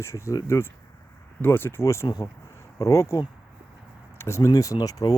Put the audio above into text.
1928 року змінився наш правовий.